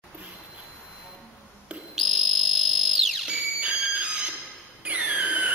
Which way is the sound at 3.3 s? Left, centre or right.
Right.